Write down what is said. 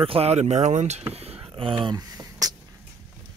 Cloud in Maryland.